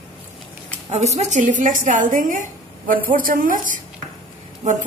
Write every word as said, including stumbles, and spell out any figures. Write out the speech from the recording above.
अब इसमें chilli flakes डाल देंगे वन फोर चम्मच, वन।